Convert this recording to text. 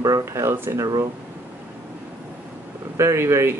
Of tiles in a row. Very, very